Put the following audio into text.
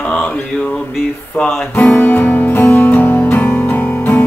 You'll be fine.